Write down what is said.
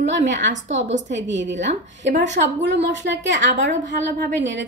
আমি আস্ত অবস্থায় দিয়ে দিলাম। এবার সবগুলো মশলাকে আবারও ভালোভাবে নেড়ে